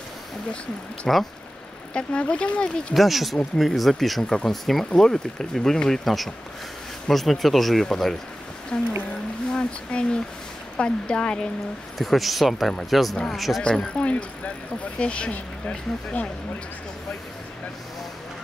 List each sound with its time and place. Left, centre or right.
1.1 s speech: centre
2.0 s speech: centre
2.9 s speech: centre
8.7 s speech: left
12.0 s speech: centre
13.6 s speech: left